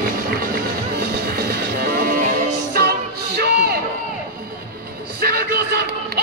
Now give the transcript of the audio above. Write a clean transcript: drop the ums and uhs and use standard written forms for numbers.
3勝。セブンさん。